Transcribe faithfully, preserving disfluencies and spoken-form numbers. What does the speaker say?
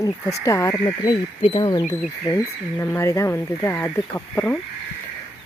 First ஆரம்பத்தில் இப்படி தான் வந்தது ஃப்ரெண்ட்ஸ், இந்த மாதிரி தான் வந்தது. அதுக்கப்புறம்.